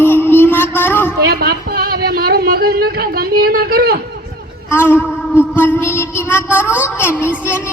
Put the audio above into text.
હિન્દીમાં કરું? એ બાપા, હવે મારું મગજ ન ખાવ, ગમે એમાં કરો. આ ઉપરની લીટીમાં કરું કે નીચેની?